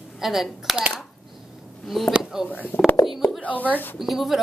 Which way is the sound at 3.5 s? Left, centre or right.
Right.